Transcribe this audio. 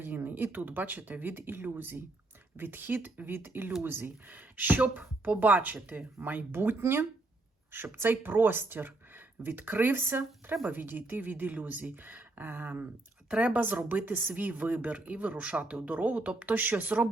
І тут, бачите, від ілюзій. Відхід від ілюзій. Щоб побачити майбутнє, щоб цей простір відкрився, треба відійти від ілюзій. Треба зробити свій вибір і вирушати у дорогу, тобто щось робити.